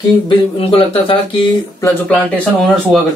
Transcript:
कि उनको लगता था कि जो प्लांटेशन ओनर्स हुआ करते।